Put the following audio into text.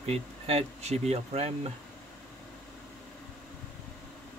With 8 GB of RAM.